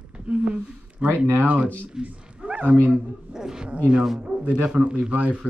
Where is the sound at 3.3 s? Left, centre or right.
Centre.